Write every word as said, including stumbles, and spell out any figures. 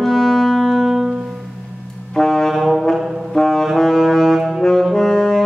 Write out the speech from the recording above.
(no speech)